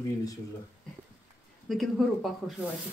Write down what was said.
Бились уже. На кенгуру похож Ивасик.